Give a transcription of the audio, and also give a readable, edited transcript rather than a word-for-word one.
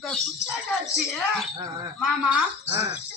சுத்தகாட்சி மாமா.